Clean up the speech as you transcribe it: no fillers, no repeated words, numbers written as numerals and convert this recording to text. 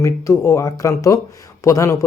মৃত্যু ও আক্রান্ত। প্রধান।